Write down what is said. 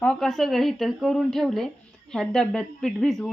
हो का, सगळं इथं करून ठेवले. ह्या डब्यात पीठ भिजवून.